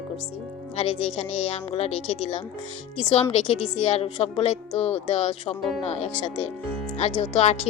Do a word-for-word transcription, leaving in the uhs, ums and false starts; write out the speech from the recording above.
করছি। আর এই যে এখানে এই আমগুলো রেখে দিলাম, কিছু আম রেখে দিছি, আর সবগুলাই তো দেওয়া সম্ভব না একসাথে। আর যেহেতু আঠি।